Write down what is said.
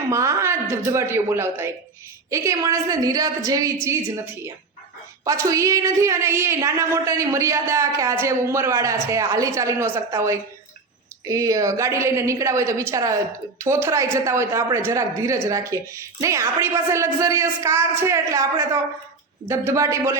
માં ધબધબાટીઓ બોલાવતા. એકેય માણસને નિરાત જેવી ચીજ નથી એમ. પાછું એ નથી અને એ નાના મોટાની મર્યાદા કે આજે ઉંમરવાળા છે, હાલી ચાલી ન શકતા હોય, એ ગાડી લઈને નીકળ્યા હોય તો બિચારા થોથરાઈ જતા હોય, તો આપણે જરાક ધીરજ રાખીએ. નહીં, આપણી પાસે લક્ઝરિયસ કાર છે એટલે આપણે તો ધબધબાટી બોલે.